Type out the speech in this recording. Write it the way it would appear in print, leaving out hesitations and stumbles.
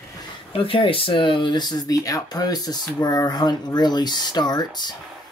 Okay, so this is the outpost. This is where our hunt really starts.